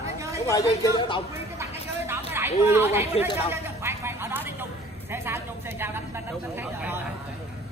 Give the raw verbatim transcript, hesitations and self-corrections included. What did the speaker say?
Đúng rồi, vô kia cho đồng. Vô vô qua kia cho đồng. Khoan khoan ở đó đi chung. Xe sao chung xe sao đánh đánh đánh đánh.